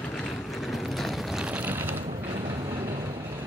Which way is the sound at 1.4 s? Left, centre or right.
Right.